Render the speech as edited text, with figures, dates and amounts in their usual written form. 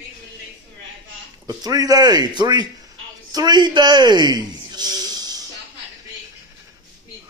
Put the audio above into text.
Monday forever. 3 days. 3 days. So I had to make me.